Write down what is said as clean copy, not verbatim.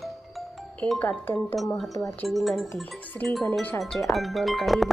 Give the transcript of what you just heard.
एक अत्यंत महत्त्वाची विनंती. श्री गणेशाचे आगमन काही.